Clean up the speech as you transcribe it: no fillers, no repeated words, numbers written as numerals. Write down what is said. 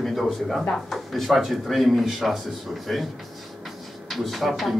3200, da? Da. Deci face 3600 plus 7.